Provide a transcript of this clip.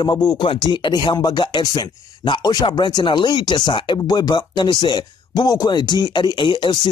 Mabɔ kwantin ɛde Hamburger SV. Na wohwɛ aberante na latest a ɛbɛbɔ ɛba ɛne sɛ bɔbɔ kwan din ɛde ɛyɛ FC.